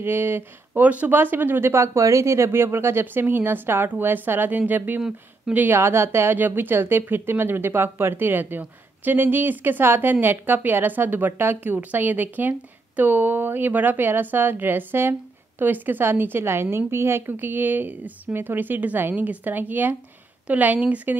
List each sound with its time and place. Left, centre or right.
0.0 s a woman's voice: right